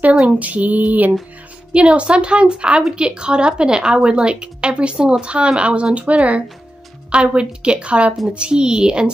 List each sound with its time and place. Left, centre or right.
0.4 s female singing: right
1.7 s a woman's voice: right
5.9 s female singing: right
7.1 s a woman's voice: right